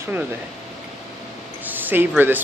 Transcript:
Just wanted to savor this.